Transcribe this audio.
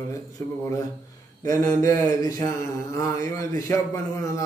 Super போடு. தென் வந்து இவன் ரிஷப் பண்ணுக்கும் நல்லா.